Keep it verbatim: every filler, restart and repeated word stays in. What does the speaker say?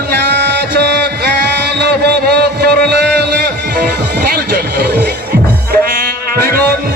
নাচ গান উপভোগ করলেন, তার জন্য। দিগন্ত।